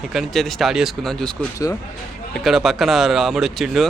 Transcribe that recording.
ఇక్కడ నుంచి అయితే స్టార్ట్ చేసుకుందాం. చూసుకోవచ్చు, ఇక్కడ పక్కన రాముడు వచ్చిండు.